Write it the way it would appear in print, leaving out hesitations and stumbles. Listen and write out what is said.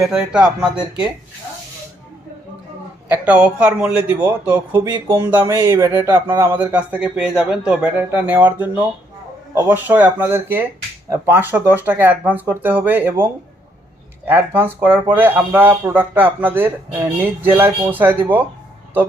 ব্যাটারিটা আপনাদেরকে একটা অফার মূল্যে দিব। তো খুবই কম দামে এই ব্যাটারিটা আপনারা আমাদের কাছ থেকে পেয়ে যাবেন। তো ব্যাটারিটা নেওয়ার জন্য অবশ্যই আপনাদেরকে 510 টাকা অ্যাডভান্স করতে হবে এবং অ্যাডভান্স করার পরে আমরা প্রোডাক্টটা আপনাদের নিজ জেলায় পৌঁছায় দিব। তবে।